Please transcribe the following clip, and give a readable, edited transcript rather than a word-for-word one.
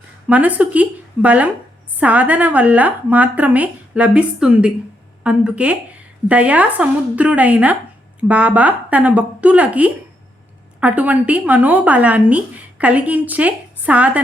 మనసుకి బలం సాధన వల్ల మాత్రమే లభిస్తుంది. అందుకే దయాసముద్రుడైన బాబా తన భక్తులకి అటువంటి మనోబలాన్ని కలిగించే సాధన.